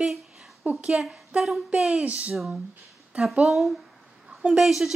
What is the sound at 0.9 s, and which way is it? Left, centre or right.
Speech, centre.